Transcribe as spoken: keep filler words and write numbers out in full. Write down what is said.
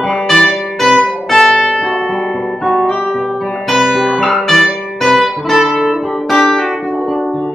(no speech)